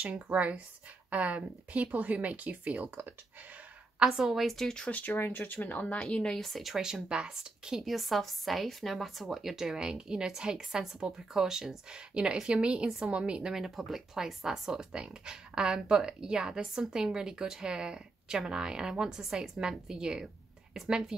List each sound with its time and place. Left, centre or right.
0.0 s speech: right
4.0 s a woman's voice: centre
4.8 s speech: left
6.0 s speech: centre